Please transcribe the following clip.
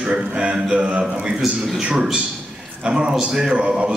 Trip, and we visited the troops. And when I was there, I was